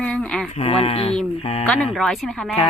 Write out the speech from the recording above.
งอ่ะ ค่ะ กวนอิม ค่ะ ก็100ใช่ไหมคะแม่ ค่ะ